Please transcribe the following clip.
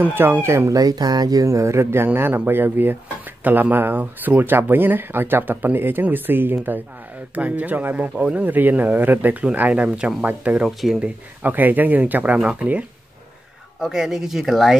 ខ្ញុំចង់ចែករំលែកថាយើងរឹតយ៉ាងណាដើម្បីឲ្យវាត្រឡប់មកស្រួលចាប់វិញណាឲ្យចាប់តែប៉ុណ្្នេះអីចឹងវាស៊ីចឹងទៅបាទអញ្ចឹងចង់ឲ្យបងប្អូនហ្នឹងរៀនរឹតដោយខ្លួនឯងដែលមិនចាំបាច់ទៅរកជាងទេ។ OK អញ្ចឹងយើងចាប់ផ្ដើមអ្នកគ្នា។ OK នេះគឺជាកន្លែង។